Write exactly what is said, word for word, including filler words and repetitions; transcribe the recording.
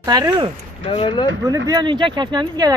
Ferruh. Ne var lan? Bunu bir an önce kesmemiz gerek.